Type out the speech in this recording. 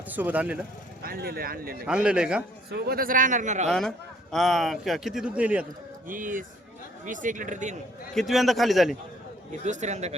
सोबत आणलेलं? आणलेलं आहे, आणलेलं आहे. आणलेलं आहे का? सोबतच राहणार ना राव. हा ना. हा, किती दूध दिली आता? ही 20 एक लिटर देईन. किती वेळा खाली झाली? ही दुसऱ्यांदा.